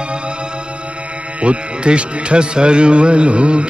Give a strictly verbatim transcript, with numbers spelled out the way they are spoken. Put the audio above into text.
उत्तिष्ठ सर्वलोक।